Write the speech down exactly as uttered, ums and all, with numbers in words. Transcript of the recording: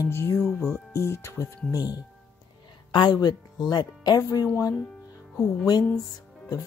And you will eat with me. I would let everyone who wins the